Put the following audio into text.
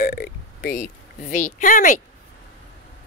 A, B, V. Hear me!